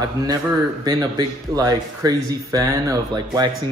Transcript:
I've never been a big, like, crazy fan of like waxing.